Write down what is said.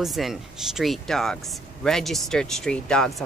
Street dogs, registered street dogs.